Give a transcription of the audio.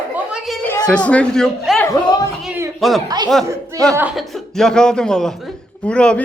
Baba geliyor. Sesine gidiyorum. Baba geliyor. Ay Anam, ah, tuttu ya. Tuttu. Yakaladım valla. Buğra abi.